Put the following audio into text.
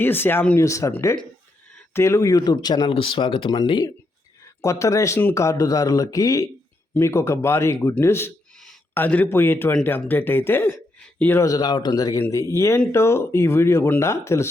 ఈ Shyam news update Telugu YouTube ఛానల్కు స్వాగతం అండి. కొత్త రేషన్ కార్డుదారులకి మీకు ఒక భారీ గుడ్ న్యూస్, అదిరిపోయేటువంటి అప్డేట్ అయితే ఈరోజు రావటం జరిగింది. ఏంటో ఈ వీడియో గుండా తెలుసు.